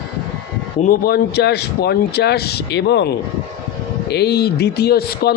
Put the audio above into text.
49, 50 এবং এই দ্বিতীয় স্কন্ধ।